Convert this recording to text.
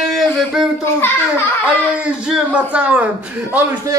Wierzę, był tu w tym, a ja jeździłem, macałem. Oluś, to ja